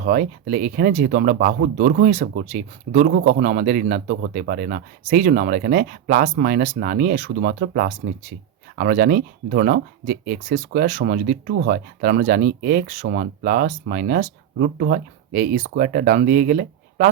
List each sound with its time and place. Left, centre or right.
0.0 s speech: right